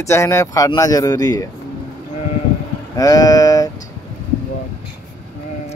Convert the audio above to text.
चाहे ना फाड़ना जरूरी है।